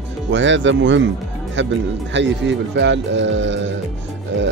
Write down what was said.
وهذا مهم، نحب نحيي فيه بالفعل.